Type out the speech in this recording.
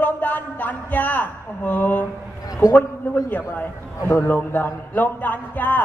ลมดันดันจ้า โอ้โห กูก็นึกว่าเหยียบอะไร โดนลมดัน ลมดันจ้า